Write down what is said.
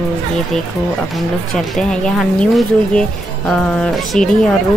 ये देखो, अब हम लोग चलते हैं यहाँ न्यू जो ये सीढ़ी और।